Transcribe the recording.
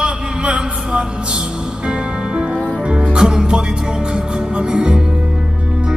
È un falso, con un po' di trucco e con amico.